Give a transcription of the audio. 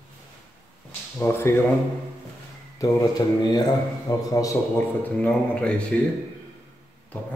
وأخيرا دورة المياه الخاصة بغرفة النوم الرئيسية. طبعا.